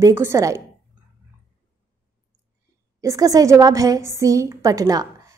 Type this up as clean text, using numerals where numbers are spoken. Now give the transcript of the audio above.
बेगूसराय। इसका सही जवाब है सी पटना।